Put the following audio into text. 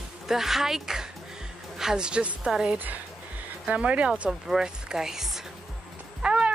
The hike has just started and I'm already out of breath, guys.